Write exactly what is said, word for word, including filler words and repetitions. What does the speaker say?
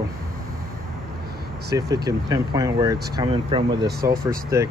See if we can pinpoint where it's coming from with a sulfur stick.